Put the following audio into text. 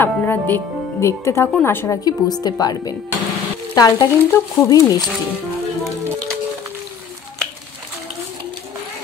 আপনারা দেখতে থাকুন, আশা রাখি বুঝতে পারবেন। তালটা কিন্তু খুবই মিষ্টি।